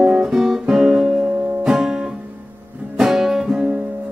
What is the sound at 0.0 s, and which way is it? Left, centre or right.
Guitar, centre.